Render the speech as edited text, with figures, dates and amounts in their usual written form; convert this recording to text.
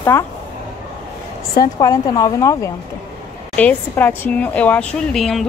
Tá? R$ 149,90. Esse pratinho eu acho lindo.